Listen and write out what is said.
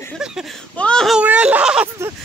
Oh, we're lost.